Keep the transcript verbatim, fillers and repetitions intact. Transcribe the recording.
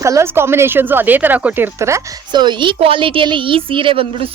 Colours combinations ಅದೇ ತರ ಕೊಟ್ಟಿರ್ತಾರೆ. ಸೊ ಈ ಕ್ವಾಲಿಟಿಯಲ್ಲಿ ಈ ಸೀರೆ ಬಂದ್ಬಿಟ್ಟು.